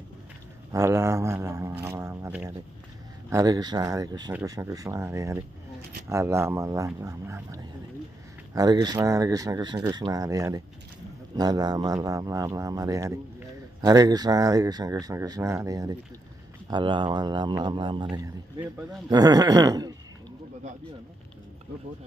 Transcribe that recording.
Hare Ram Hare Ram Ram Ram Hare Hare. Hare Krishna Hare Krishna Krishna Krishna Hare Hare. Hare Ram Hare Ram Ram Ram Hare Hare. Hare Krishna Hare Krishna Krishna Krishna Hare Hare. Hare Ram Hare Ram Ram Ram Hare Hare. Hare Krishna Hare Krishna Krishna Krishna Hare Hare. Hare Ram Hare Ram Ram Ram Hare Hare. उनको बता दिया ना तो बहुत।